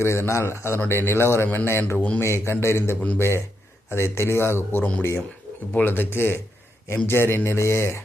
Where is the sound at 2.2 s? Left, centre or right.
Left.